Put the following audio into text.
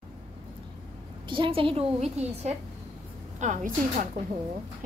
พี่ช่างจะให้ดูวิธีเช็ด วิธีถอนขนหู